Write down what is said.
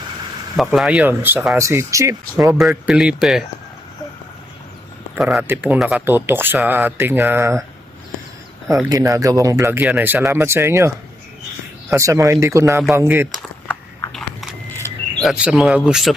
Baclayon, saka si Chief Robert Felipe. Parati pong nakatutok sa ating ginagawang vlog yan. Ay, salamat sa inyo. At sa mga hindi ko nabanggit at sa mga gusto.